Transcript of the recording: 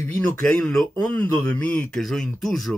Divino que hay en lo hondo de mí que yo intuyo.